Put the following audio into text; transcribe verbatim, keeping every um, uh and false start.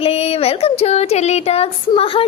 Welcome to Telly Talks Maha.